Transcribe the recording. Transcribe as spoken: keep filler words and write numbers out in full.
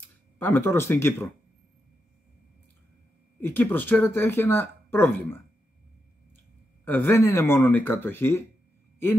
Πάμε τώρα στην Κύπρο. Η Κύπρος, ξέρετε, έχει ένα πρόβλημα. Δεν είναι μόνο η κατοχή, είναι